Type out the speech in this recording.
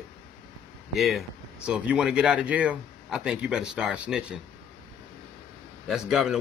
Yeah. So if you want to get out of jail, I think you better start snitching. That's Governor.